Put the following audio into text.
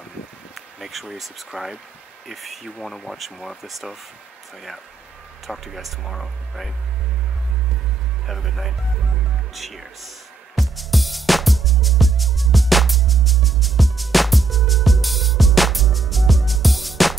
Make sure you subscribe if you want to watch more of this stuff. So yeah, talk to you guys tomorrow, right? Have a good night. Cheers.